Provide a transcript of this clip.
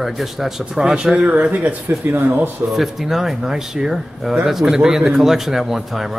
I guess that's a project. Hitter, I think that's 59 also. 59, nice year. That's going to be in the collection at one time, right?